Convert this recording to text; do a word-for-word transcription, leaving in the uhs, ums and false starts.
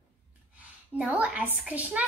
Now, as Krishna